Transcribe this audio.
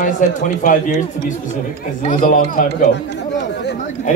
I said 25 years to be specific, because it was a long time ago.